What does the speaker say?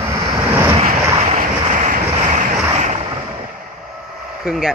Couldn't get